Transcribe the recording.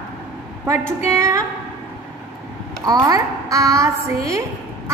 पढ़ चुके हैं हम। और आ से।